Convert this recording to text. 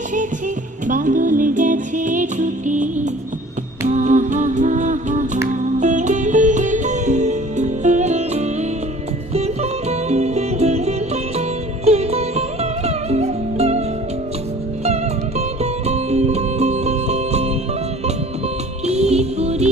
এসেছে, বাদল গেছে টুটি, আহা হা হা হা। কি করি।